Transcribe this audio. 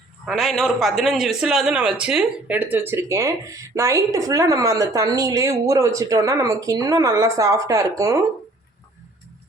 ஆனால் என்ன ஒரு 15 விசிலாவது நான் வச்சு எடுத்து வச்சுருக்கேன். நைட்டு ஃபுல்லாக நம்ம அந்த தண்ணியிலே ஊற வச்சுட்டோன்னா நமக்கு இன்னும் நல்லா சாஃப்டாக இருக்கும்.